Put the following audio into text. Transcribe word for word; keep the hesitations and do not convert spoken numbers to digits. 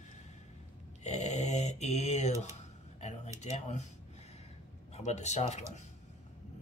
Uh, ew. I don't like that one. How about the soft one?